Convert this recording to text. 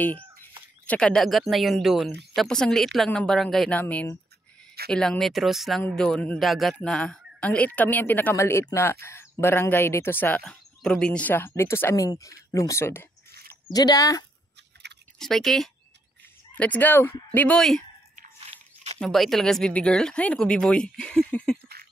Tsaka dagat na yun doon. Tapos ang liit lang ng barangay namin. Ilang metros lang doon, dagat na. Ang liit, kami ang pinakamaliit na barangay dito sa probinsya, dito sa aming lungsod. Judah! Spiky! Let's go! B-boy! Mabait talaga si baby girl. Ay, naku, B-boy.